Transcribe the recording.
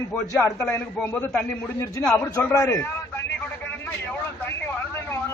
போச்சு, அடுத்த லைனுக்கு போகும்போது தண்ணி முடிஞ்சிருச்சுன்னு அவர் சொல்றாரு. தண்ணி கொடுக்கணும்னா எவ்வளவு தண்ணி வருதுன்னு.